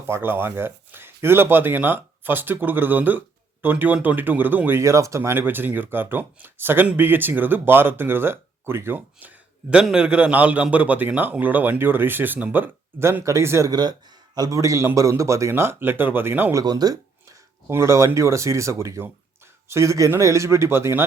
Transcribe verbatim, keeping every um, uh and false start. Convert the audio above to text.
பார்க்கலாம் வாங்க. இதில் பார்த்தீங்கன்னா ஃபஸ்ட்டு கொடுக்குறது வந்து twenty one twenty டூங்கிறது உங்கள் year of the manufacturing காட்டும். செகண்ட் பிஹெச்ங்கிறது பாரத்துங்கிறத குறிக்கும். தென் இருக்கிற நாலு நம்பர் பார்த்தீங்கன்னா உங்களோட வண்டியோட ரெஜிஸ்ட்ரேஷன் நம்பர். தென் கடைசியாக இருக்கிற அல்பபெட்டிக்கல் நம்பர் வந்து பார்த்தீங்கன்னா, லெட்டர் பார்த்தீங்கன்னா உங்களுக்கு வந்து உங்களோட வண்டியோட சீரீஸை குறிக்கும். ஸோ இதுக்கு என்னென்ன எலிஜிபிலிட்டி பார்த்தீங்கன்னா.